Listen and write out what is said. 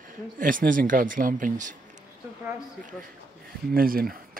Es nezinu, kādas lampiņas. Tu prasi paskaties. Nezinu.